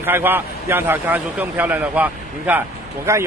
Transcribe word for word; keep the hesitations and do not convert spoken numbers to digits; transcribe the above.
开花，让它开出更漂亮的花。您看，我看。